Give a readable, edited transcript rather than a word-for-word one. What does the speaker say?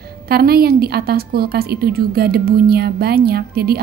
Karena yang di atas kulkas itu juga debunya banyak, jadi